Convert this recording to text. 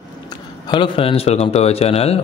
Hello friends, welcome to our channel.